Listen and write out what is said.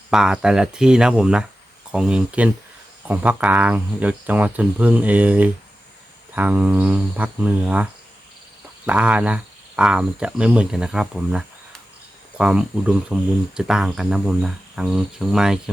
ป่าแต่ละที่นะผมนะ ของอย่างเช่นของภาคกลางจังหวัดสวนผึ้งเอย ทางภาคเหนือ ภาคใต้นะป่ามันจะไม่เหมือนกันนะครับผมนะ ความอุดมสมบูรณ์จะต่างกันนะผมนะทางเชียงใหม่เชียง